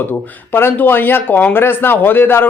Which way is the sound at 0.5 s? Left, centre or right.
Left.